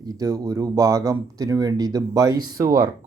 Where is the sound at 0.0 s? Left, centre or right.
Centre.